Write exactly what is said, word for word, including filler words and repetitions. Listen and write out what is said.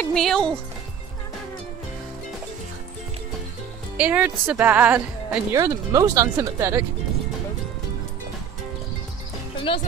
Neil. It hurts so bad, and you're the most unsympathetic. I've not.